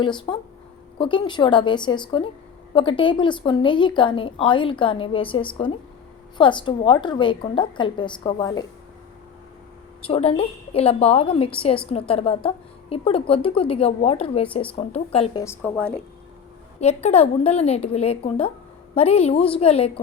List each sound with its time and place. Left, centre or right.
0.0 s speech: centre
10.1 s speech: left
15.4 s a woman's voice: centre
16.8 s speech: left